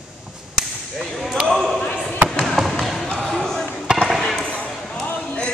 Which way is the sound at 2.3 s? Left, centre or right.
Centre.